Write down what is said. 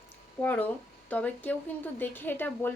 পরো, তবে কেউ কিন্তু দেখে এটা বলবে।